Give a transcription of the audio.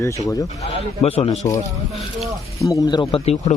જોઈ શકો છો, 216. અમુક મિત્રો પત્તી ઉખડ.